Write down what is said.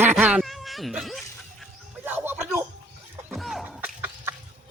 May lawa, Brad, oh.